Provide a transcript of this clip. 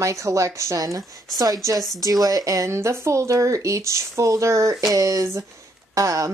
My collection. So I just do it in the folder. Each folder is